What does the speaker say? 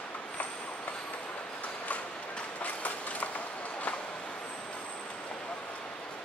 (no speech)